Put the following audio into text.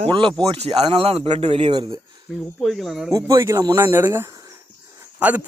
உள்ளே போச்சு, அதனால தான் அந்த பிளட்டு வெளியே வருது. நீங்கள் உப்பு வைக்கலாம். உப்பு வைக்கலாம், முன்னாடி நடுங்க. அது.